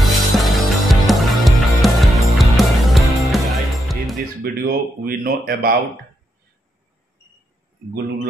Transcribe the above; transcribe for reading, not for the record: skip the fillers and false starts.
Guys, in this video we know about glue.